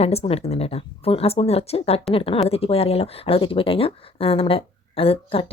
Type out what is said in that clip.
2 spoon എടുക്കുന്നുണ്ട് കേട്ടോ. ആ സ്പൂൺ നിറച്ച് കറക്റ്റിന് എടുക്കണം. അത് തെറ്റിപ്പോയി അറിയാലോ, അളവ് തെറ്റിപ്പോയി കഴിഞ്ഞാൽ നമ്മുടെ അത് കറക്റ്റ്.